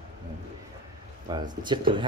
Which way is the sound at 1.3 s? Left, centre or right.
Centre.